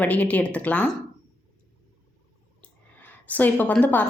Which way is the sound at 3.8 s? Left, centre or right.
Left.